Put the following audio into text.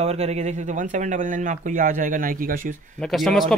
Cover करेंगे, देख सकते हो 1799 में आपको ये आ जाएगा नाइकी का शूज़। मैं कस्टमर्स को।